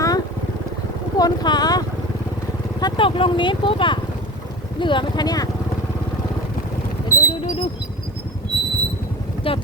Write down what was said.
ทุกคนคะ ถ้าตกลงนี้ปุ๊บอะ เหลือไหมคะเนี่ย เดี๋ยวดูดูดูดู จอด